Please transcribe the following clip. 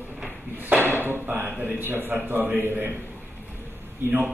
Il Santo Padre ci ha fatto avere in